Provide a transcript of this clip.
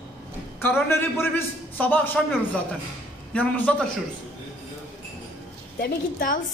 Carolina Reaper'ı biz sabah akşam yiyoruz zaten. Yanımızda taşıyoruz. Demek iddialısın.